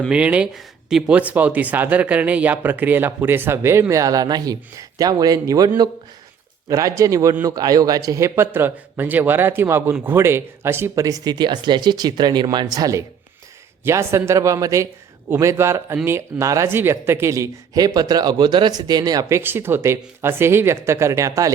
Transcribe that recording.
मिळणे, ती पोचपावती सादर करणे या प्रक्रियेला पुरेसा वेळ मिळाला नाही. त्यामुळे राज्य निवडणूक आयोगाचे हे पत्र म्हणजे वराती मागून घोडे अशी परिस्थिती असल्याचे चित्र निर्माण झाले. या संदर्भामध्ये उमेदवारांनी नाराजी व्यक्त केली. हे पत्र अगोदरच देणे अपेक्षित होते, असेही व्यक्त करण्यात आले.